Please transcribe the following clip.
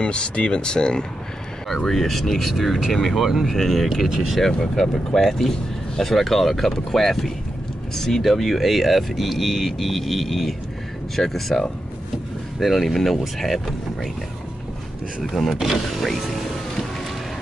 Stevenson. All right, where you sneaks through Timmy Hortons and you get yourself a cup of quaffy. That's what I call it, a cup of quaffy. C-W-A-F-E-E-E-E-E. Check this out. They don't even know what's happening right now. This is gonna be crazy.